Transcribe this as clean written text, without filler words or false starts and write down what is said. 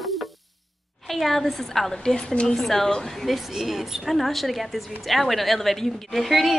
Hey y'all, this is Olive Destiny. So this is, I know I should have got this view. I wait on the elevator, you can get there. Here it